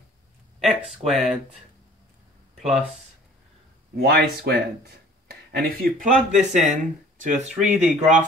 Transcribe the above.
X squared plus y squared. And if you plug this in to a 3D graph